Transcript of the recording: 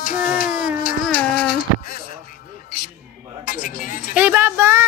Ele babando.